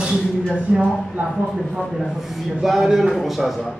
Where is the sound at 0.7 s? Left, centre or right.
Centre.